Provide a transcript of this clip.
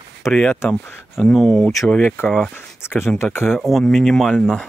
При этом, ну, у человека, скажем так, он минимально.